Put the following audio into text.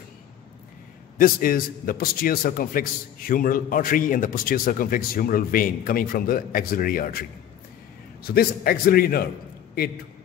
This is the posterior circumflex humeral artery and the posterior circumflex humeral vein coming from the axillary artery. So this axillary nerve, it